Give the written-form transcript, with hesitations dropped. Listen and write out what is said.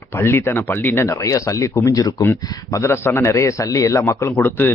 பள்ளி தானே, பள்ளின்னா நிறைய சல்லி குமிஞ்சிருக்கும், மதரசானா நிறைய சல்லி எல்லா மக்களும் கொடுத்து.